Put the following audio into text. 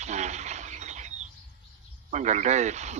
มันก็ได้